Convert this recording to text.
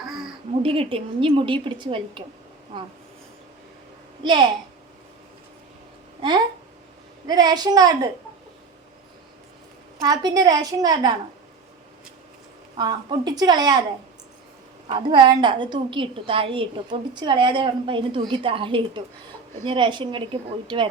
മുടി കിട്ടി, മുഞ്ഞി മുടി പിടിച്ച് വലിക്കും. ആ ഇല്ലേ? ഇത് റേഷൻ കാർഡ്, പാപ്പിന്റെ റേഷൻ കാർഡാണ്. ആ പൊട്ടിച്ച് കളയാതെ, അത് വേണ്ട, അത് തൂക്കിയിട്ടു താഴെ ഇട്ടു. പൊട്ടിച്ച് കളയാതെ പറഞ്ഞപ്പോൾ അതിന് തൂക്കി താഴെ ഇട്ടു. പിന്നെ റേഷൻ കടയ്ക്ക് പോയിട്ട് വരാം.